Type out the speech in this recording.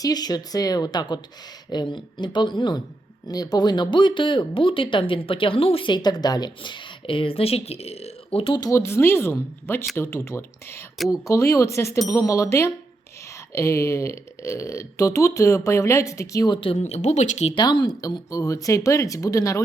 Що це отак от ну, не повинно бути, там він потягнувся і так далі. Значить, отут от знизу, бачите, отут от, коли оце стебло молоде, то тут появляються такі от бубочки, і там цей перець буде нарощувати.